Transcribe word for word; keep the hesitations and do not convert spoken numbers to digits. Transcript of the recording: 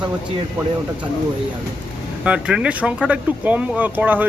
আশা করছি এরপরে ওটা চালু হয়ে যাবে। হ্যাঁ, ট্রেনের সংখ্যাটা একটু কম আহ, করা হয়েছে।